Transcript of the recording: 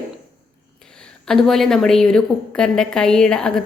അതുപോലെ നമ്മുടെ ഈ ഒരു കുക്കറിന്റെ കൈയുടെ അകത്ത്.